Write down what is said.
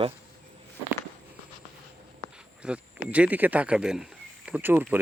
অর্থাৎ যেদিকে তাকাবেন প্রচুর।